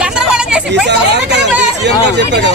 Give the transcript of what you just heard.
గందరగోళం చేసి. ఈసారి రారు కదండి, సీఎం గారు చెప్పారు కదా.